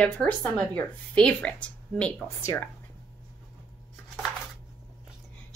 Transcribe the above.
Give her some of your favorite maple syrup.